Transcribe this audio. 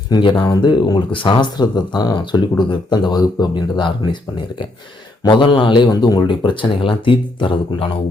இங்கே நான் வந்து உங்களுக்கு சாஸ்திரத்தை தான் சொல்லிக் கொடுக்குறதுக்கு அந்த வகுப்பு அப்படின்றத ஆர்கனைஸ் பண்ணியிருக்கேன். முதல் நாளே வந்து உங்களுடைய பிரச்சனைகள்லாம் தீர்த்து தரதுக்கு உண்டான.